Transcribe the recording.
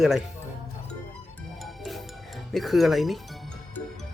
อะไร นี่คืออะไรนี่?